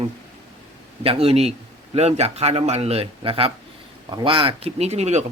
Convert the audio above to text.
อย่างอื่นอีกเริ่มจากค่าน้ำมันเลยนะครับ หวังว่าคลิปนี้จะมีประโยชน์กับ